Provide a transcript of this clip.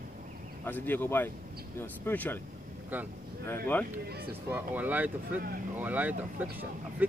As the day go by, you know, spiritually. Can. All right, go on. It says, for our light affliction.